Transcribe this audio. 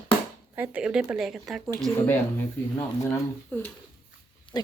ไปเติบได้ปลาแหลกก็ตักมากิน ก็แบ่งให้พี่น้องมื้อนำ